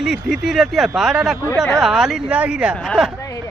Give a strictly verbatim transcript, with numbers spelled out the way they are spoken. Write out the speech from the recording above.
લીધી હતી ને અત્યારે ભાડાના ખૂટા હવે હાલીને લાગી રહ્યા.